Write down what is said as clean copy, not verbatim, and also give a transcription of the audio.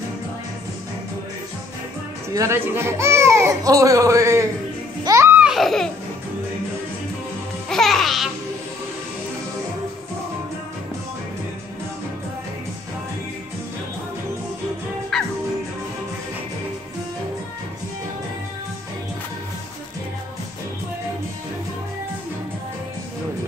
Chị ra đây, chị ra đây. Ôi ôi.